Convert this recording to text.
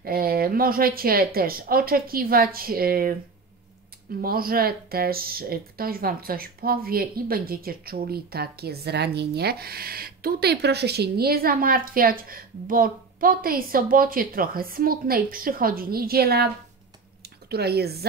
Możecie też oczekiwać, może też ktoś Wam coś powie i będziecie czuli takie zranienie. Tutaj proszę się nie zamartwiać, bo po tej sobocie trochę smutnej przychodzi niedziela, która jest